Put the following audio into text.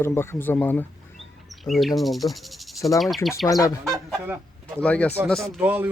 Bakım zamanı. Öğlen oldu. Selamünaleyküm İsmail abi. Aleykümselam. Kolay gelsin. Nasıl? Doğal.